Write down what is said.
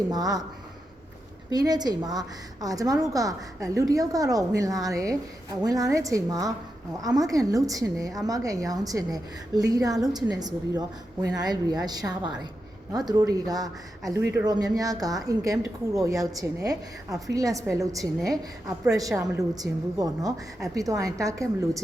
မှာပြီးတဲ့ချိန်မှာကျမတို့ကလူတယောက်ကတော့ဝင်လာတယ်ဝင်လာတဲ့ချိန်မှာအာမခံလုပ်ချင်တယ်အာမခံရောင်းချင်တယ် leader လုပ်ချင်တယ်ဆိုပြီးတော့ဝင်လာတဲ့လူတွေကရှားပါတယ်နော်သူတို့တွေကလူတွေတော်တော်များများက income တစ်ခုတော့ရောက်ချင်တယ် freelance ပဲလုပ်ချင်တယ် pressure မလိုချင်ဘူးပေါ့နော်ပြီးတော့ရင် target မလိုချင်။